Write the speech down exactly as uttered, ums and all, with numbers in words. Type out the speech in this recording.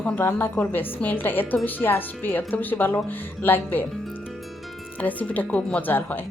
যখন রান্না করবে, স্মেলটা এত বেশি আসবে, এত বেশি ভালো লাগবে, রেসিপিটা খুব মজার হয়।